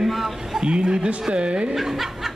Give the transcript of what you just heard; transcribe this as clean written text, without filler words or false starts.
You need to stay.